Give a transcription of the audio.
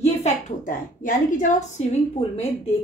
ये इफेक्ट होता है। यानी कि जब आप स्विमिंग पूल में